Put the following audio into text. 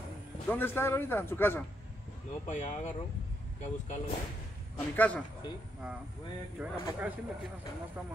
¿Dónde está él ahorita? ¿En su casa? No, para allá agarró. Que a buscarlo ya. ¿A mi casa? Sí. Ah, que venga para acá a decirle que no estamos.